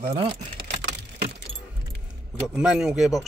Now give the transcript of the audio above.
That up. We've got the manual gearbox.